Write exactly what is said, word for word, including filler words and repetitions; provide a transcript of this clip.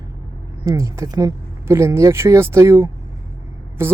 Ні, так ну, блін, якщо я стою.